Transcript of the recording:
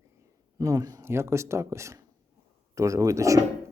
Ну, якось так ось. Тоже виточив.